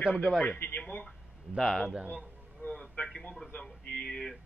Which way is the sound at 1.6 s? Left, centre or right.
Centre.